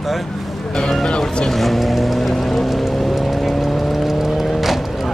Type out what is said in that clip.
Bella corsetta.